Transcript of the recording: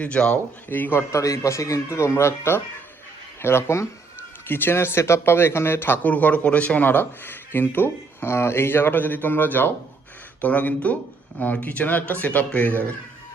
যাও এই ঘরটার এই পাশে কিন্তু তোমরা একটা এরকম কিচেনের সেট আপ পাবে। এখানে ঠাকুর ঘর করেছে ওনারা, কিন্তু এই জায়গাটা যদি তোমরা যাও তোমরা কিন্তু কিচেনের একটা সেট আপ পেয়ে যাবে।